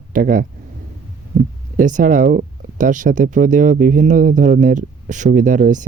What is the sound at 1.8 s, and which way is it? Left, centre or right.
Speech, right.